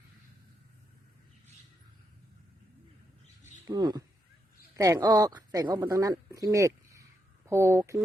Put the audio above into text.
แสงออกแสงออกมาตรงนั้นที่เมฆ โพขี้